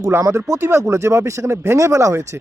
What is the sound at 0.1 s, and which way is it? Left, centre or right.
Speech, right.